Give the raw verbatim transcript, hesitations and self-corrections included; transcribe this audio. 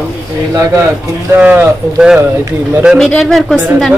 ఇలాగా కింద ఒక ఇది mirror mirror work వస్తుందండి.